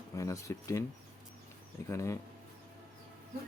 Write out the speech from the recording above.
-15 এখানে।